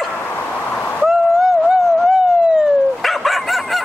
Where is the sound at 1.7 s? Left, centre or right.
Centre.